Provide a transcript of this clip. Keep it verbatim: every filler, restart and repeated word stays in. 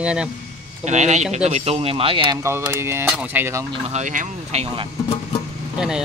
Anh em. Cái này nãy nó bị tuôn, em mở ra em coi coi nó còn xây được không, nhưng mà hơi hám xây ngon lành. Cái này.